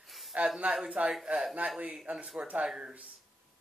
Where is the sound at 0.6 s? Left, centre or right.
Right.